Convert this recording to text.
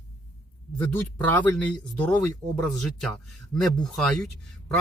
Ведуть правильний здоровий образ життя, не бухають.